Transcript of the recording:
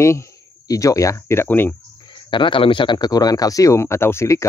Hijau ya, tidak kuning. Karena kalau misalkan kekurangan kalsium atau silika